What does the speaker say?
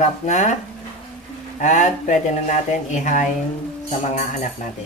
Sarap na. At pwede na natin ihain sa mga anak natin.